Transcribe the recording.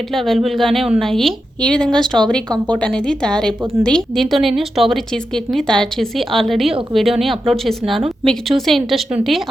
Available గానే ఉన్నాయి. ఈ విధంగా స్ట్రాబెరీ కంపోట్ అనేది తయారైపోతుంది. దీంతో నేను strawberry cheese cake ని తయారు చేసి ఆల్రెడీ ఒక వీడియోని అప్లోడ్ చేస్తున్నాను. మీకు చూసే ఇంట్రెస్ట్ ఉంటే